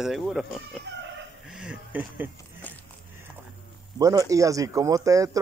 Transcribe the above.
Seguro. Bueno, y así como usted.